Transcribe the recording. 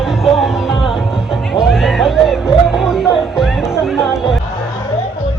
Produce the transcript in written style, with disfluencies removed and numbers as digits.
કોમના હોય ભલે કેવું તોય ટેન્શન ના લે.